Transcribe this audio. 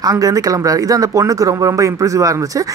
அங்கேருந்து கிளம்புறாரு. இது அந்த பொண்ணுக்கு ரொம்ப ரொம்ப இம்ப்ரெசிவாக இருந்துச்சு.